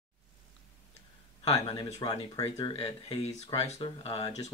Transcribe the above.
Hi, my name is Rodney Prather at Hayes Chrysler. I just